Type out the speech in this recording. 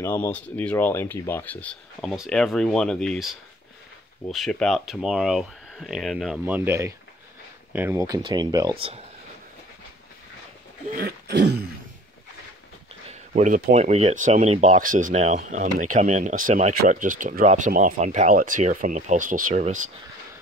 And almost, these are all empty boxes. Almost every one of these will ship out tomorrow and Monday, and will contain belts. We're to the point we get so many boxes now. They come in, a semi-truck just drops them off on pallets here from the Postal Service.